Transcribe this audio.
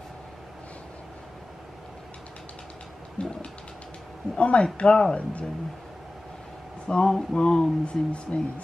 No. Oh my god. It's all wrong, the same space.